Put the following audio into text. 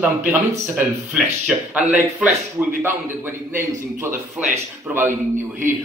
Than pyramids flesh, and like flesh will be bounded when it nails into other flesh, providing new.